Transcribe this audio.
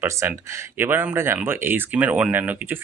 এবার আমরা জানবো এই স্কিমের অন্যান্য কিছু।